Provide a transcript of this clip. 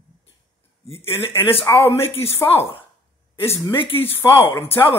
And it's all Mickey's fault. It's Mickey's fault. I'm telling.